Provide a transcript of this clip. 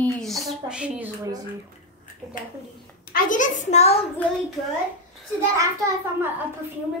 She's lazy. I didn't smell really good. So then after I found a perfume in